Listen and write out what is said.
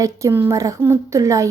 அலைக்கும் வரஹ்மத்துல்லாஹி.